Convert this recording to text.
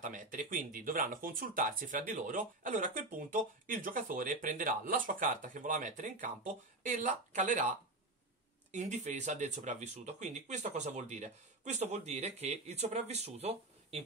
Mettere, quindi dovranno consultarsi fra di loro. Allora a quel punto il giocatore prenderà la sua carta che vuole mettere in campo e la calerà in difesa del sopravvissuto. Quindi questo cosa vuol dire? Questo vuol dire che il sopravvissuto in